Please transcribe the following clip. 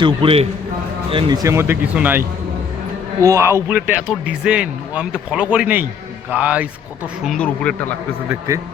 উপরে এর নিচের মধ্যে কিছু নাই। ও উপরেরটা এত ডিজাইন, ও আমি তো ফলো করি নাই। গাইস কত সুন্দর উপরেরটা লাগতেছে দেখতে।